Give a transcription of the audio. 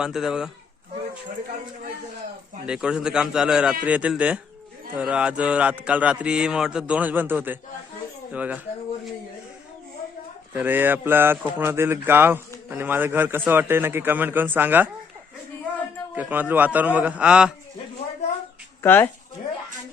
बांधते ते बघा. डेकोरेशनचं काम चालू आहे. रात्री येतील ते. तर आज काल रात्री मला वाटतं 2च बंद होते. ते बघा. तर हे आपला कोकणातील गाव आणि माझं घर कसं वाटतंय नक्की कमेंट करून सांगा. कोकणातलं वातावरण बघा. आ काय?